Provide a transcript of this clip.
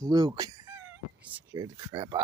Luke. Scared the crap out.